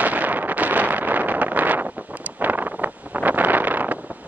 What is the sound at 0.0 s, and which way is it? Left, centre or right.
Wind noise, right.